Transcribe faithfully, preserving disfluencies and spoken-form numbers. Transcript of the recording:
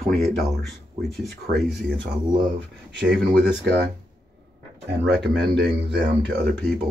twenty-eight dollars, which is crazy. And so I love shaving with this guy and recommending them to other people.